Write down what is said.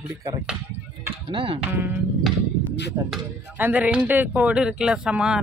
இப்படி கரைக்கும் என்ன? இங்கே தள்ளி. அந்த ரெண்டு கோடு இருக்குல்ல சமா.